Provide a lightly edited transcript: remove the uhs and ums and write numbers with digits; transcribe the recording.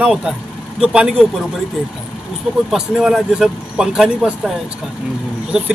होता है जो पानी के ऊपर ऊपर ही तैरता है, उसमें कोई फंसने वाला, जैसे पंखा नहीं फंसता है इसका, उसे।